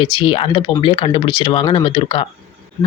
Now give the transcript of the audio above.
வச்சு அந்த பொம்பளையை கண்டுபிடிச்சிருவாங்க நம்ம துர்கா.